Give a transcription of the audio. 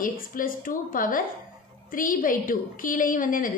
X plus 2 power 3 by 2. கீழேயும் வந்து என்னது?